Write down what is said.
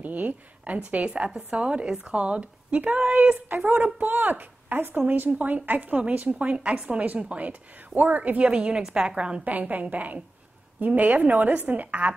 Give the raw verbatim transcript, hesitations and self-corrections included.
And today's episode is called, You Guys, I Wrote a Book! Exclamation point, exclamation point, exclamation point. Or if you have a Unix background, bang, bang, bang. You may have noticed an